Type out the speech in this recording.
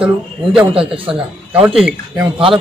ఉండే ఉంటాయి ఖచ్చితంగా. కాబట్టి మేము పాలకులు.